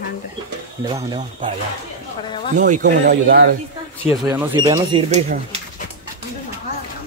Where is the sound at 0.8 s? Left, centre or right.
Centre.